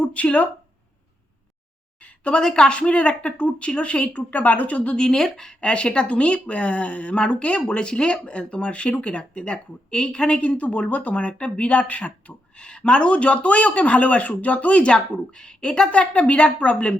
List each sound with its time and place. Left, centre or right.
0.0 s speech: left
2.0 s a sound: left
2.4 s speech: centre
2.6 s speech: left
4.9 s speech: centre
5.5 s speech: left
10.6 s speech: left
14.9 s speech: left
15.9 s speech: left